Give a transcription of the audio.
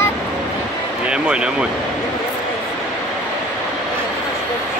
Nemoj, nemoj.